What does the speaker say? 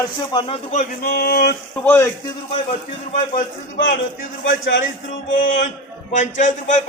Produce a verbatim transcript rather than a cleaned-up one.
चारशे पन्नास रुपये विनोद रुपये, एकतीस रुपये, बत्तीस रुपये, पस्तीस रुपये, अडतीस रुपये, चाळीस रुपये, पंचेचाळीस रुपये.